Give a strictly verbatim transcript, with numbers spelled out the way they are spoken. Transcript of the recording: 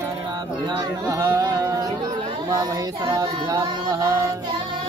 नमः। उमामहेश्वराभ्यां नमः।